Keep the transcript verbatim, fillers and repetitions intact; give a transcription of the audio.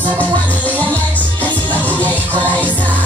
Katiba.